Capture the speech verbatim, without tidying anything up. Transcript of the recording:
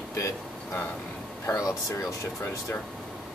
Bit um, parallel serial shift register.